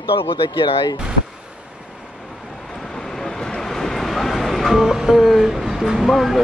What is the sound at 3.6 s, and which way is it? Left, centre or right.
Vehicle, centre.